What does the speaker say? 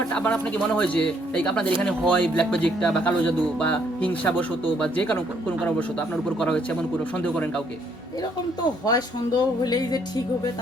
আবার আপনাকে মনে হয় যে লাইক আপনাদের এখানে হয় ব্ল্যাক ম্যাজিকটা বা কালো জাদু বা হিংসাবশত বা যে কোনো কারণবশত আপনার উপর করা হয়েছে, এমন কোনো সন্দেহ করেন কাউকে? এরকম তো হয়, সন্দেহ হলেই যে ঠিক হবে।